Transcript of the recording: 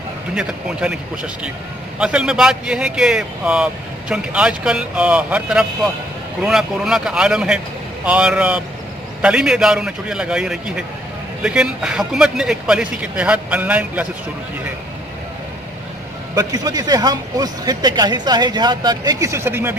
दुनिया तक पहुँचाने की कोशिश की। असल में बात यह है कि चूँकि आजकल हर तरफ कोरोना कोरोना का आलम है और तालीमी इदारों ने छुट्टियाँ लगाई रखी है, लेकिन हुकूमत ने एक पॉलिसी के तहत ऑनलाइन क्लासेस शुरू की है। बदकिस्मती से हम उस खित्ते का हिस्सा है जहाँ तक 21वीं सदी में भी।